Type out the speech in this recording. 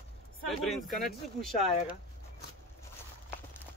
My friends, kana tiri kushaya ka.